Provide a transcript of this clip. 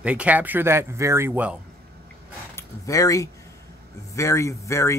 They capture that very well. Very, very, very